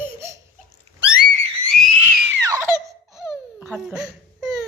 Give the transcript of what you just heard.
हात कर.